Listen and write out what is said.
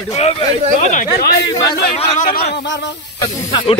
ମାର, ମାର, ମାର।